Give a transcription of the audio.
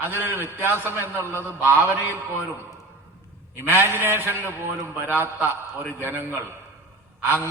അതിലൊരു വ്യത്യാസം എന്നുള്ളത് ഭാവനയിൽ പോലും ഇമാജിനേഷനിൽ പോലും വരാത്ത ഒരു ജനങ്ങൾ.